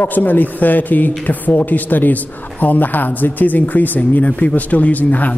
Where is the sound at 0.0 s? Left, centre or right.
Left.